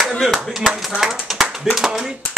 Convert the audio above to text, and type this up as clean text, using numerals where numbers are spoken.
That middle. Big money time. Big money.